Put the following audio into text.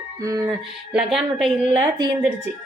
லகான் மிட்டாய் இல்லை, தீந்துடுச்சு.